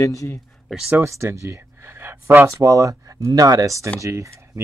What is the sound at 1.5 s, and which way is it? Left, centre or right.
Gasp, right.